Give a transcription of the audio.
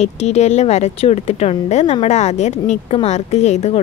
മെറ്റീരിയലിൽ വരച്ചു കൊടുത്തിട്ടുണ്ട്. നമ്മുടെ ആദ്യം നെക്ക് മാർക്ക് ചെയ്ത്.